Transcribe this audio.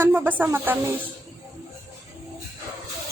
Mo basta matamis.